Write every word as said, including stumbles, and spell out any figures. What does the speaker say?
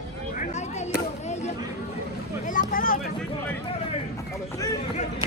Ahí está el hijo de ella. En la pelota.